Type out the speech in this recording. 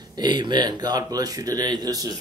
Amen. God bless you today. This is